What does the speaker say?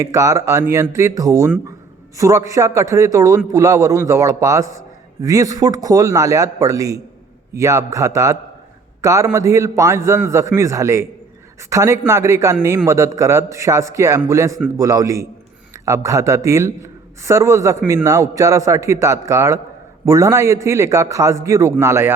Car अनियंत्रित होऊन सुरक्षा कठडे तोडून पुलावरून जवळपास 20 फूट खोल नाल्यात पडली. या अपघातात कारमधील 5 जण जखमी झाले. स्थानिक नागरिकांनी मदत करत शासकीय ॲम्ब्युलन्स बोलावली. अपघातातील सर्व जखमींना उपचारासाठी तात्काळ बुलढाणा येथील एका खासगी रुग्णालयात.